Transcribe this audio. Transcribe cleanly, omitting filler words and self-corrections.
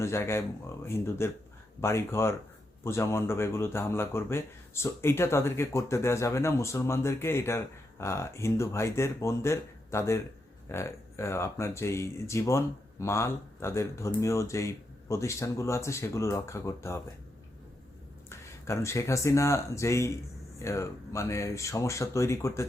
জায়গায় হিন্দুদের বাড়িঘর, পূজা মণ্ডপ এগুলোতে হামলা করবে। সো এইটা তাদেরকে করতে দেওয়া যাবে না। মুসলমানদেরকে এটার হিন্দু ভাইদের, বোনদের, তাদের আপনার যেই জীবন, মাল, তাদের ধর্মীয় যেই প্রতিষ্ঠানগুলো আছে সেগুলো রক্ষা করতে হবে। কারণ শেখ হাসিনা যেই মানে সমস্যা তৈরি করতে